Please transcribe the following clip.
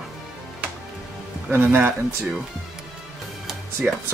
And then that into... So yeah,